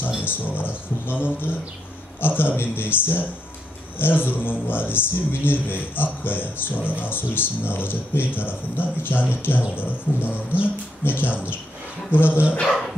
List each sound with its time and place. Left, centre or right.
0.2 s speech: left
12.3 s speech: right